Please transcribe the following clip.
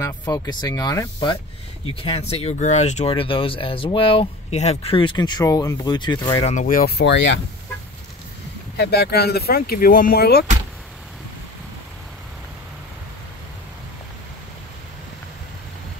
Not focusing on it, but you can set your garage door to those as well. You have cruise control and Bluetooth right on the wheel for you. Head back around to the front, give you one more look.